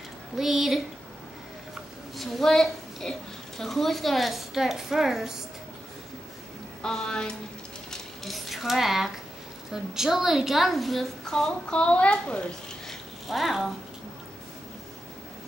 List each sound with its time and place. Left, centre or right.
0.4 s a woman's voice: centre
2.1 s a woman's voice: centre
6.8 s speech: centre
7.9 s a woman's voice: centre
11.7 s a child's voice: centre
13.3 s a woman's voice: centre